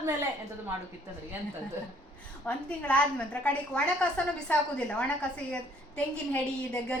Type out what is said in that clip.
ಮೇಲೆ ಎಂತದ್ದು ಮಾಡೋಕಿತ್ತಂದ್ರೆ ಎಂತದ್ದು? ಒಂದ್ ತಿಂಗಳಾದ ನಂತರ ಕಡೆಗೆ ಒಣ ಕಸನು ಬಿಸಾಕುದಿಲ್ಲ. ಒಣ ಕಸ ಈಗ ತೆಂಗಿನ ಹೆಡಿ ಇದೆ.